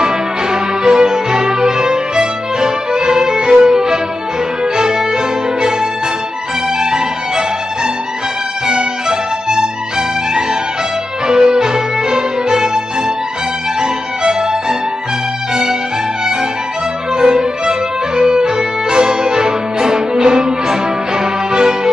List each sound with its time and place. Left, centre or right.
0.0 s music: right
17.1 s music: right